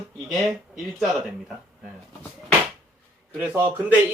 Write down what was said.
이게 일자가 됩니다. 네. 그래서 근데.